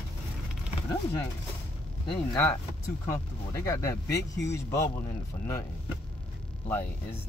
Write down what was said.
But them janks, they not too comfortable. They got that big, huge bubble in it for nothing. Like, it's